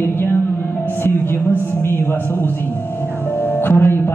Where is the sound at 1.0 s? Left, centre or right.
Left.